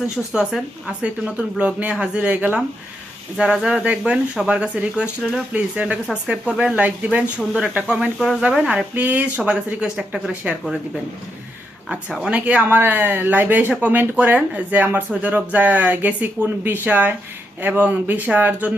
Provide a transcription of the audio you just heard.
সুস্থ আছেন। আজকে একটা নতুন ব্লগ নিয়ে হাজির হয়ে গেলাম। যারা যারা দেখবেন সবার কাছে রিকোয়েস্ট রইল, প্লিজ চ্যানেলটাকে সাবস্ক্রাইব করবেন, লাইক দিবেন, সুন্দর একটা কমেন্ট করে যাবেন, আর প্লিজ সবার কাছে রিকোয়েস্ট একটা করে শেয়ার করে দিবেন। আচ্ছা, অনেকে আমার লাইভে এসে কমেন্ট করেন যে আমার সৌদি আরব গেছি কোন বিষয় এবং ভিসার জন্য।